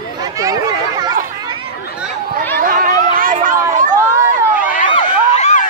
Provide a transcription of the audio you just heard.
Rồi.